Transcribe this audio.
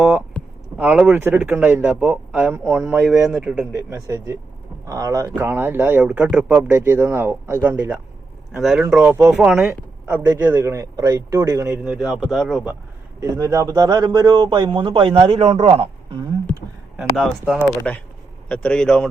ആളെ വിളിച്ചിട്ട് എടുക്കണ്ടായില്ല. അപ്പോൾ "I am on my way" എന്നിട്ടിട്ടുണ്ട് message. ആളെ കാണാനില്ല. എവിടേക്കാ ട്രിപ്പ് അപ്ഡേറ്റ് ചെയ്തെന്നാവും, അത് കണ്ടില്ല. എന്തായാലും ഡ്രോപ്പ് ഓഫ് ആണ് അപ്ഡേറ്റ് ചെയ്തേക്കണേ. റേറ്റ് കൂടിക്കണേ, 246 രൂപ. 246 വരുമ്പോൾ ഒരു 13-14 കിലോമീറ്റർ വേണം. എന്താ അവസ്ഥ നോക്കട്ടെ, എത്ര കിലോമീറ്റർ.